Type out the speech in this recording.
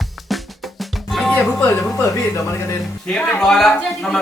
พี่อย่าเพิ่งเปิดอย่าเพิ่งเปิดพี่เดี๋ยวมันกระเด็น เชฟเรียบร้อยแล้วน้ำมัน